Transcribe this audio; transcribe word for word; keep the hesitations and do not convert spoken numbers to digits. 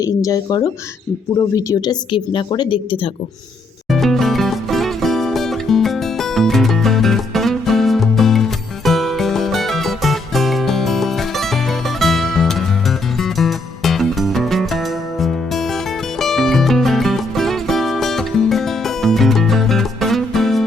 Enjoy করো, পুরো ভিডিওটা স্কিপ না করে দেখতে থাকো।